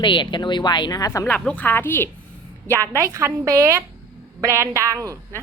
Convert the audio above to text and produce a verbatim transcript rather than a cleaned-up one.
รทกันไวๆนะคะสำหรับลูกค้าที่ อยากได้คันเบส แบรนด์ดังนะ